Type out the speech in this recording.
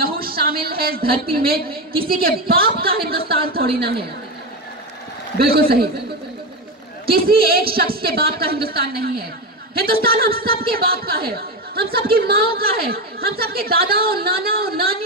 लहू शामिल है इस धरती में, किसी के बाप का हिंदुस्तान थोड़ी ना है। बिल्कुल सही, किसी एक शख्स के बाप का हिंदुस्तान नहीं है। हिंदुस्तान हम सबके बाप का है, हम सबकी माओ का है, हम सबके दादाओं, नानाओं, नानी।